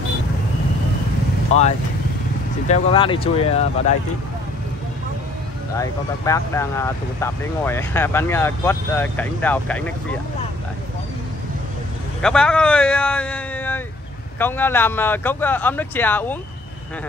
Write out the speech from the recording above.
Rồi, xin phép các bác đi chui vào đây tí. Đây có các bác đang tụ tập để ngồi bán quất cảnh đào cảnh này quý vị ạ. Đây. Các bác ơi, không làm cốc ấm nước chè uống.